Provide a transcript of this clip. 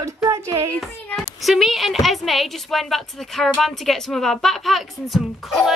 Don't do that, Jace. So me and Esme just went back to the caravan to get some of our backpacks and some colour.